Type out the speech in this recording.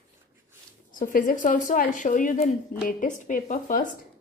So physics also, I'll show you the latest paper first.